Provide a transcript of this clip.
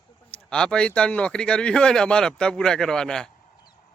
હા, પછી તાર નોકરી કરવી હોય ને, અમારે હપ્તા પૂરા કરવાના.